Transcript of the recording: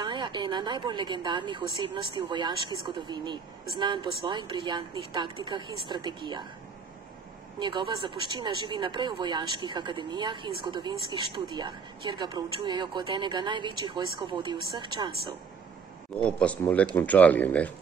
Ena najbolj legendarnih osebnosti v vojaški zgodovini, znan po svojih briljantnih taktikah in strategijah. Njegova zapuščina živi naprej v vojaških akademijah in zgodovinskih študijah, kjer ga proučujejo kot enega največjih vojskovodij vseh časov. No, pa smo le končali, ne.